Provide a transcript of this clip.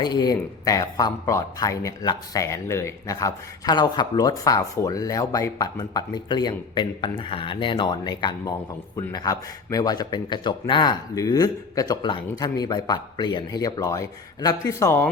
เอง แต่ความปลอดภัยเนี่ยหลักแสนเลยนะครับ ถ้าเราขับรถฝ่าฝนแล้วใบปัดมันปัดไม่เกลี้ยง เป็นปัญหาแน่นอนในการมองของคุณนะครับ ไม่ว่าจะเป็นกระจกหน้าหรือกระจกหลังถ้ามีใบปัดเปลี่ยนให้เรียบร้อย อันดับที่